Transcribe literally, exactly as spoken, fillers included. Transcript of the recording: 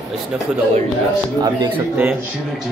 इसने खुद अवार्ड लिया, आप देख सकते हैं।